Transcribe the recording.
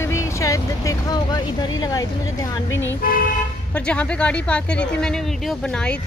भी शायद देखा होगा, इधर ही लगाई थी, मुझे ध्यान भी नहीं, पर जहाँ पे गाड़ी पार्क करी थी मैंने वीडियो बनाई थी।